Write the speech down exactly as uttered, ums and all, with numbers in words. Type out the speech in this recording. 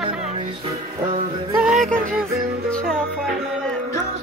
So I can just chill for a minute.